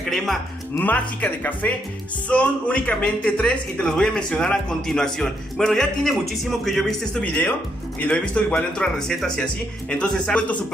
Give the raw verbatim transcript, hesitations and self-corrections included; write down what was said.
Crema mágica de café son únicamente tres y te los voy a mencionar a continuación. Bueno, ya tiene muchísimo que yo he visto este video y lo he visto igual en otras recetas y así. Entonces ha vuelto súper.